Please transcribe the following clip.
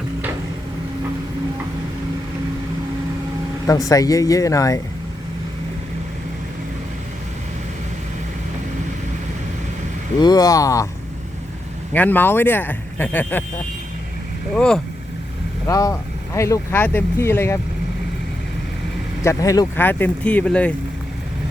ต้องใส่เยอะๆหน่อย เออ งานเหมาไหมเนี่ย โอ้ เราให้ลูกค้าเต็มที่เลยครับ จัดให้ลูกค้าเต็มที่ไปเลย